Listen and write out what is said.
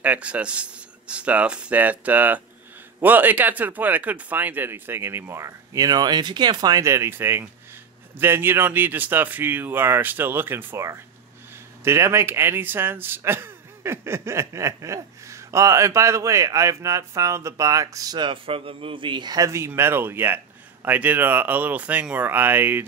excess stuff that, well, it got to the point I couldn't find anything anymore. You know, and if you can't find anything, then you don't need the stuff you are still looking for. Did that make any sense? And by the way, I have not found the box from the movie Heavy Metal yet. I did a little thing where I